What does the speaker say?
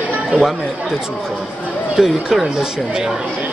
完美的组合，对于客人的选择。